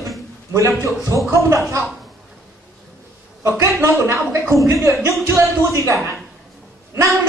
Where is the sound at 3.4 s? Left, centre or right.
Right.